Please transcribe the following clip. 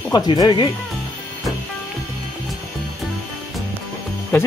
Oh, kajine iki.